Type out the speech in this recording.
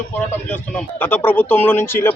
పోరాటం చేస్తున్నాం. గత ప్రభుత్వంలో నుంచి.